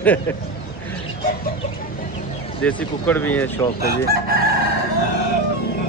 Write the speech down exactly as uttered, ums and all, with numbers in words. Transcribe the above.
देसी कुक्कड़ भी है शॉप पे जी।